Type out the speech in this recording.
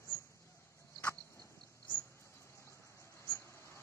(no speech)